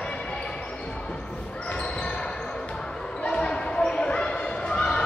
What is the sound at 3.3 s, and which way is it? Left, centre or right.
Basketball bounce, centre.